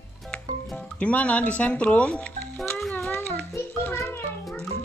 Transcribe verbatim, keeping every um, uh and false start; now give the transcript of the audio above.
Di mana? Di sentrum? Mana mana? Di mana ya?